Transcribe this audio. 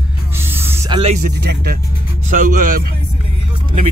A laser detector. So let me